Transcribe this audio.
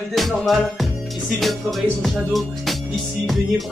Vitesse normale, ici venir travailler son shadow, ici venir.